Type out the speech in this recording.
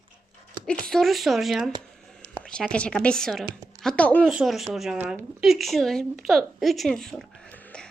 3 soru soracağım. Şaka şaka, 5 soru. Hatta 10 soru soracağım abi. 3, bu da 3. soru.